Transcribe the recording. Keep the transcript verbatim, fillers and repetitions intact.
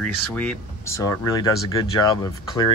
Sweep, so it really does a good job of clearing.